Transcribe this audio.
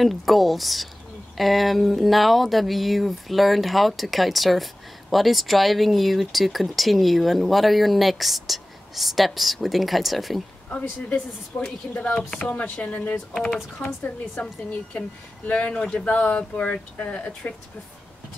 And goals. Now that you've learned how to kitesurf, what is driving you to continue and what are your next steps within kitesurfing? Obviously, this is a sport you can develop so much in, and there's always constantly something you can learn or develop or a trick to